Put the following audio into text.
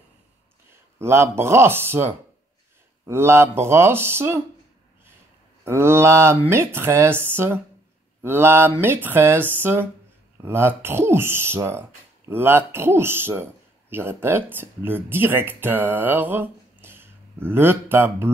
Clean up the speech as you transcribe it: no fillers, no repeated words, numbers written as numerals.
La brosse, la brosse, la maîtresse, la maîtresse, la trousse, la trousse. Je répète, le directeur, le tableau.